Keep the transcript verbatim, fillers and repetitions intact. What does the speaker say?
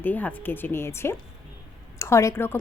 দিয়ে half KG নিয়েছি। হরেক রকম।